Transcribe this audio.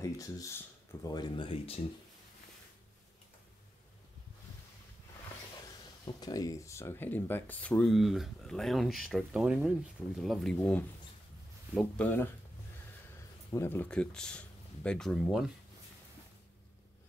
Heaters providing the heating. Okay, so heading back through the lounge stroke dining room, through the lovely warm log burner, we'll have a look at bedroom one.